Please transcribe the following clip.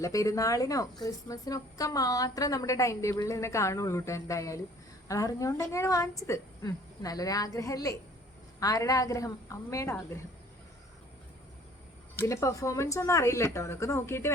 പെരുന്നാളിനോ ക്രിസ്മസിനൊക്കെ മാത്രം നമ്മുടെ ഡൈനിങ് ടേബിളിൽ ഇതിനെ കാണുള്ളൂ കേട്ടോ. എന്തായാലും അതറിഞ്ഞുകൊണ്ട് തന്നെയാണ് വാങ്ങിച്ചത്. നല്ലൊരു ആഗ്രഹമല്ലേ? ആരുടെ ആഗ്രഹം? അമ്മയുടെ ആഗ്രഹം. ഇതിന്റെ പെർഫോമൻസ് ഒന്നും അറിയില്ല കേട്ടോ, അതൊക്കെ നോക്കിയിട്ട്.